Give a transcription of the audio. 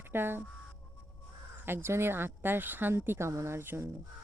একজনের আত্মার শান্তি কামনার জন্য।